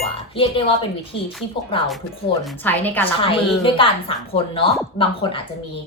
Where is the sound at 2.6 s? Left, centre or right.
Centre.